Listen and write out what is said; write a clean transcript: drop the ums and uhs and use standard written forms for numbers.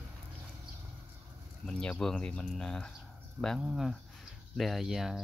Mình nhà vườn thì mình bán đe.